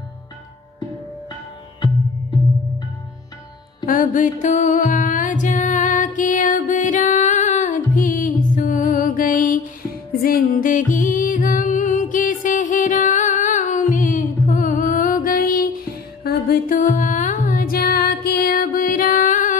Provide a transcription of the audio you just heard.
अब तो आजा के अब रात भी सो गई, जिंदगी गम के सहरा में खो गई। अब तो आजा के अब रात।